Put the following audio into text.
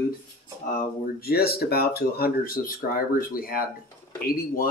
We're just about to 100 subscribers. We had 81.